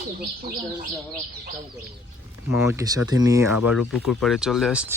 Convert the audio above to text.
মামাকে সাথে নিয়ে আবারও পুকুর পাড়ে চলে আসছি।